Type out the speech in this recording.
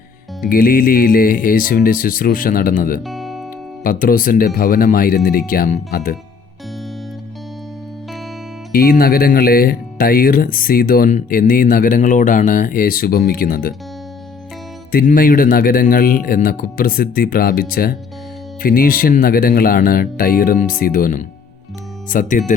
ഗലീലിയിലെ യേശുവിന്റെ ശുശ്രൂഷ നടന്നത്. പത്രോസിന്റെ ഭവനമായിരുന്നിരിക്കാം അത്. ഈ നഗരങ്ങളെ ടൈർ, സീദോൻ എന്നീ നഗരങ്ങളോടാണ് യേശു ഉപമിക്കുന്നത്. തിന്മയുടെ നഗരങ്ങൾ എന്ന കുപ്രസിദ്ധി പ്രാപിച്ച ഫിനീഷ്യൻ നഗരങ്ങളാണ് ടൈറും സീദോനും. സത്യത്തിൽ.